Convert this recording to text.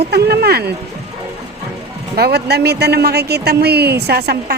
Utang naman. Bawat damitan na makikita mo, sasampa.